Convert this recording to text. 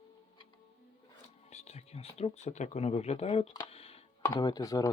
Ось так інструкція, так вони виглядають. Давайте зараз.